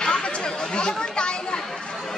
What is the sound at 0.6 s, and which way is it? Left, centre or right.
Speech, left.